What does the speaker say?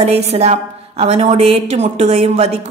അലൈഹിസ്സലാം അവനോട് ഏറ്റുമുട്ടുകയും വധിക്കുകയും.